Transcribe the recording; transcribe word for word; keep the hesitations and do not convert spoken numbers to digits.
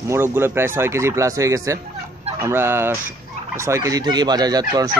মোরগগুলো প্রায় ছয় KG plus হয়ে গেছে। আমরা ছয় কেজি থেকে বাজারজাতকরণ।